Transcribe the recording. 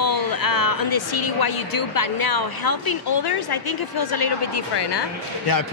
On the city, what you do, but now helping others, I think it feels a little bit different, huh? Yeah, I